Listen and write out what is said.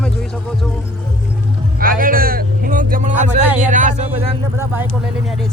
તમે જોઈ શકો છો. આગળ હું જમણવાર છે, આ બધા એ રાહ છે બધાને. બધા બાઈકો લઈ લઈને હેડે.